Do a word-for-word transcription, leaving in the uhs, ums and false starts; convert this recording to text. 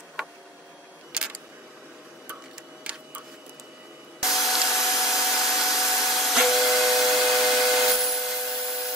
(no speech)